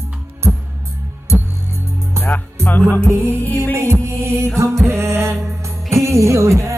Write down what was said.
เดี๋ยว วันนี้ไม่มีคำแพงพี่เหี่ยวแห้